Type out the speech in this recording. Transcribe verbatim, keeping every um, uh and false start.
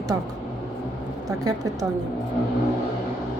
Так, таке питання.